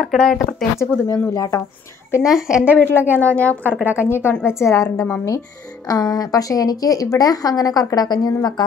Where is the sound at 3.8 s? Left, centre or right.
Right.